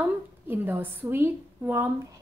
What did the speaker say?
In the sweet warm.